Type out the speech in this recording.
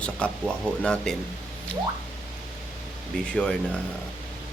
Sa kapwa ho natin. Be sure na.